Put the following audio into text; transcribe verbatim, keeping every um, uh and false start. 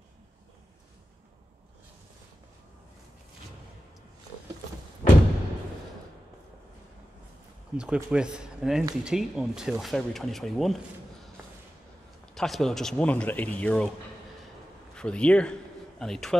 Comes equipped with an N C T until February twenty twenty-one. Tax bill of just one hundred eighty euro for the year and a twelve.